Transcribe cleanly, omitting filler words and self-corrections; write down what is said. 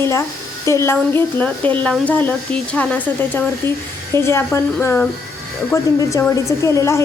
तेल लावून घेतलं. तेल लावून झालं की छान असं त्याच्यावरती हे जे आपण कोथिंबीरच्या वडीचं केलेलं आहे.